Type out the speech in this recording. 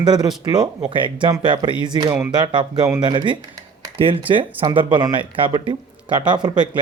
అందరి దృష్టిలో ఒక ఎగ్జామ్ పేపర్ ఈజీగా ఉందా, టఫ్గా ఉందా అనేది తేల్చే సందర్భాలు ఉన్నాయి. కాబట్టి కట్ ఆఫ్లపై.